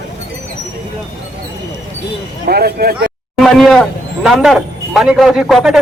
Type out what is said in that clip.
महाराष्ट्र राज्य माननीय नामदार माणिकरावजी कोकाटे.